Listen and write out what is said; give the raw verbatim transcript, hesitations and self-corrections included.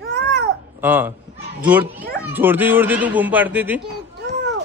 હા, જોર જોરથી જોરથી તું બૂમ પાડતી હતી.